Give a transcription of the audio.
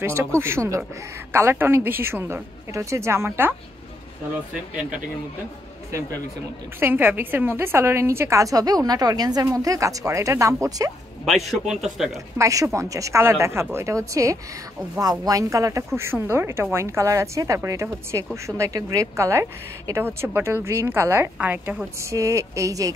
ড্রেসটা খুব সুন্দর, কালারটা অনেক বেশি সুন্দর। এটা হচ্ছে জামাটা, same pan cutting এর মধ্যে, সেম ফ্যাব্রিক্সের মধ্যে, সেম ফ্যাব্রিক্সের মধ্যে, সালোয়ারের নিচে কাজ হবে, ওড়নাটা অর্গানজার মধ্যে কাজ করা। এটার দাম পড়ছে 2250 টাকা। 2250। কালার দেখাবো। এটা হচ্ছে ওয়াও, ওয়াইন কালারটা খুব সুন্দর, এটা ওয়াইন কালার আছে। তারপরে এটা হচ্ছে খুব সুন্দর একটা গ্রেপ কালার, এটা হচ্ছে bottle green colour, আর একটা হচ্ছে এই যে।